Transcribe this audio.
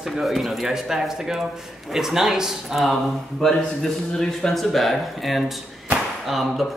To go, you know, the ice bags to go. It's nice, but this is an expensive bag, and the